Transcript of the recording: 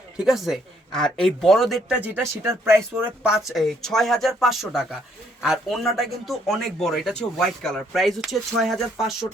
ঠিক আছে? আর এই বড়দেরটা যেটা, সেটার প্রাইস পড়বে 6500 টাকা। আর ওড়নাটা কিন্তু অনেক বড়, এটা হচ্ছে white colour, price হচ্ছে 6500।